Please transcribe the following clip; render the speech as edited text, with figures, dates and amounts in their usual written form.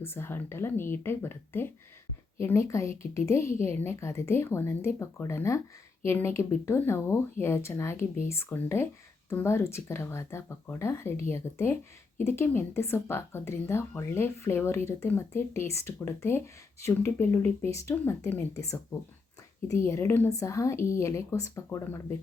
ಸಹ ಅಂಟಲ್ಲ, ನೀಟಾಗಿ ಬರುತ್ತೆ. ಎಣ್ಣೆ ಕಾಯಕ್ಕಿಟ್ಟಿದೆ. ಹೀಗೆ ಎಣ್ಣೆ ಕಾದಿದೆ. ಒಂದೊಂದೇ ಪಕೋಡನ ಎಣ್ಣೆಗೆ ಬಿಟ್ಟು ನಾವು ಚೆನ್ನಾಗಿ ಬೇಯಿಸ್ಕೊಂಡ್ರೆ ತುಂಬ ರುಚಿಕರವಾದ ಪಕೋಡ ರೆಡಿಯಾಗುತ್ತೆ. ಇದಕ್ಕೆ ಮೆಂತ್ಯ ಸೊಪ್ಪು ಹಾಕೋದ್ರಿಂದ ಒಳ್ಳೆ ಫ್ಲೇವರ್ ಇರುತ್ತೆ ಮತ್ತು ಟೇಸ್ಟ್ ಕೊಡುತ್ತೆ. ಶುಂಠಿ ಬೆಳ್ಳುಳ್ಳಿ ಪೇಸ್ಟು ಮತ್ತು ಮೆಂತ್ಯ ಸೊಪ್ಪು ಇದು ಎರಡನ್ನೂ ಸಹ ಈ ಎಲೆಕೋಸು ಪಕೋಡ ಮಾಡಬೇಕು.